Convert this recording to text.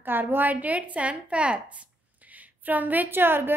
Carbohydrates and fats. From which organ